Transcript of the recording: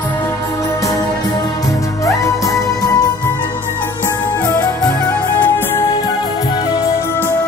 (no speech)